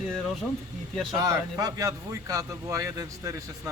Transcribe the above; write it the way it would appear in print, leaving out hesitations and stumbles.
Rozrząd i pierwsze odpalenie. Tak, Fabia dwójka to była 1.4.16.